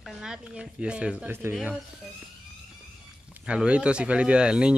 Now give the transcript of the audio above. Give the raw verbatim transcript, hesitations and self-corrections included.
Canal y este, Y este, estos este video. videos, pues, Saluditos y feliz día del niño.